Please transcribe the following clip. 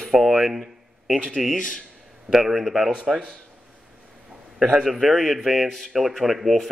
Define entities that are in the battle space. It has a very advanced electronic warfare.